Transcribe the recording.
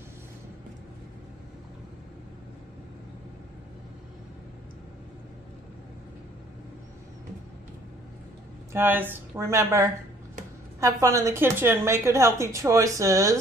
Guys, remember, have fun in the kitchen, make good healthy choices.